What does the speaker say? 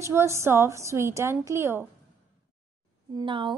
Was soft, sweet and clear. Now